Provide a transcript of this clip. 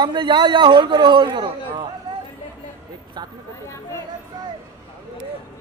सामने या होल्ड करो, होल्ड करो। एक साथ में।